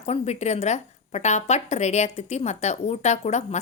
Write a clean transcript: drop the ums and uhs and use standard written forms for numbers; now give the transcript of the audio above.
ಹಾಕೊಂಡು ಬಿಟ್ರಿ ಅಂದ್ರೆ ಪಟಾಪಟ್ ರೆಡಿ ಆಗ್ತೈತಿ ಮತ್ತು ಊಟ ಕೂಡ.